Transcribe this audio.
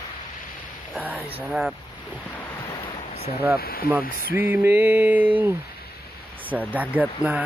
Ay, sarap. Sarap mag-swimming sa dagat na.